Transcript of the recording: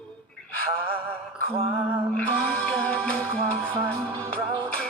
หากความรักเกิดในความฝันเราจะ